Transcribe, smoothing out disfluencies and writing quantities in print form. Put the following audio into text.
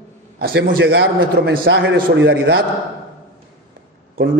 Hacemos llegar nuestro mensaje de solidaridad con